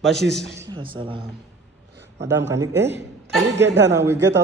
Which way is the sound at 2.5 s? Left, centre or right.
Centre.